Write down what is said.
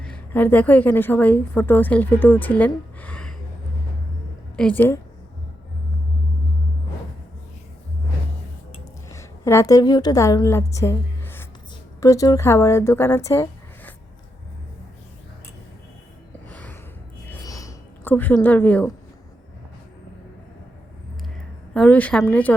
আর দেখো এখানে সবাই ফটো সেলফি তুলছিলেন। এই যে রাতের ভিউটা দারুণ লাগছে। প্রচুর খাবারের দোকান আছে, খুব সুন্দর ভিউ। আর ওই সামনে।